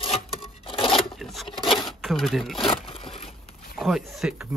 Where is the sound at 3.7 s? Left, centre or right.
Centre.